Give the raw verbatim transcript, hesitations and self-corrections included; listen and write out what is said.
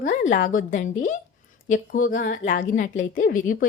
లాగొద్దండి, ఎక్కువగా లాగినట్లయితే విరిగిపోయే.